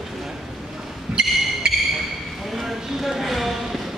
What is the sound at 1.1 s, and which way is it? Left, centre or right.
Music, right.